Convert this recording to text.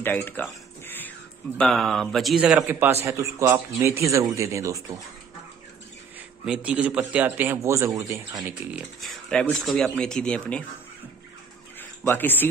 Diet का। Budgies अगर आपके पास है तो उसको आप मेथी ज़रूर दे दें दोस्तों, मेथी के जो पत्ते आते हैं वो ज़रूर दें खाने के लिए। रैबिट्स को भी आप मेथी दें अपने। बाकी।